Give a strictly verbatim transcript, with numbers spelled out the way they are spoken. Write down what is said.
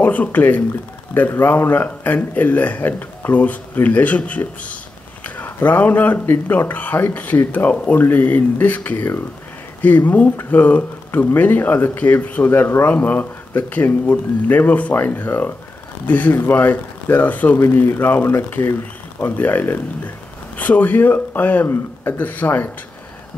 Also claimed that Ravana and Ella had close relationships. Ravana did not hide Sita only in this cave. He moved her to many other caves so that Rama, the king, would never find her. This is why there are so many Ravana caves on the island. So here I am at the site.